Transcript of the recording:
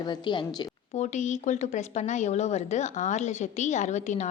65 போட்டு equal to press பண்ணால் எவ்வளோ வருது? 6,64.